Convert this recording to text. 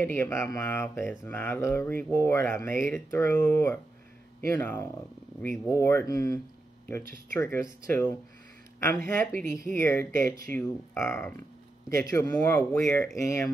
In my mouth as my little reward. I made it through, or, you know, rewarding, which is triggers too. I'm happy to hear that you're more aware and